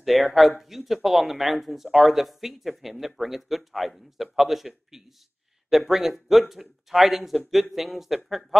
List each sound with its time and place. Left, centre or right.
0.0 s speech: centre